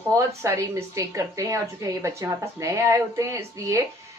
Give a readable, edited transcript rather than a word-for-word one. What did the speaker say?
बहुत सारी मिस्टेक करते हैं और चूंकि ये बच्चे हमारे पास नए आए होते हैं, इसलिए।